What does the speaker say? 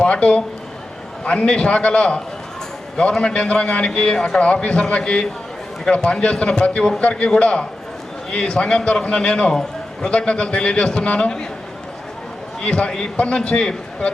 పాటు అన్ని శాఖల గవర్నమెంట్ యంత్రాంగానికి, అక్కడ ఆఫీసర్లకి, ఇక్కడ పనిచేస్తున్న ప్రతి ఒక్కరికి కూడా ఈ సంఘం తరఫున నేను కృతజ్ఞతలు తెలియజేస్తున్నాను. ఇప్పటి నుంచి.